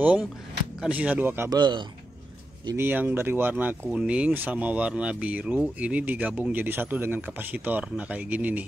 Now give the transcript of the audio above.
Kan sisa dua kabel. Ini yang dari warna kuning sama warna biru ini digabung jadi satu dengan kapasitor. Nah, kayak gini nih.